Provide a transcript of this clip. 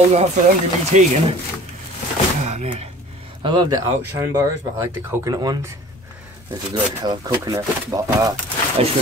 Enough for them to be taken. Oh man, I love the Outshine bars, but I like the coconut ones. Those are good. I love coconut ice cream.